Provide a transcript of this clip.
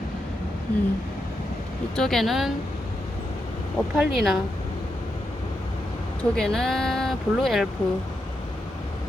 이쪽에는 오팔리나, 저기는 블루 엘프.